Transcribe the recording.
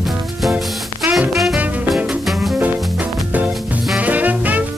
(no speech)